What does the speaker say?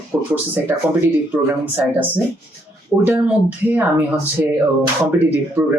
কোডফোর্সেস একটা competitive programming site আছে, ওইটার মধ্যে আমি হচ্ছে কম্পিটিটিভ প্রোগ্রামিং।